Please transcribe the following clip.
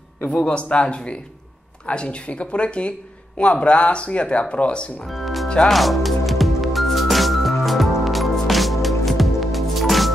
Eu vou gostar de ver. A gente fica por aqui. Um abraço e até a próxima. Tchau!